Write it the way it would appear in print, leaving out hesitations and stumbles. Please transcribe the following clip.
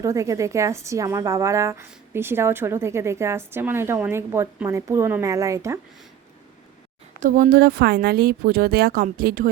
ছোটো থেকে দেখে আসছি, আমার বাবারা পিসিরাও ছোটো থেকে দেখে আসছে, মানে এটা অনেক মানে পুরনো মেলা এটা। তো বন্ধুরা, ফাইনালি পুজো দেওয়া কমপ্লিট হয়ে।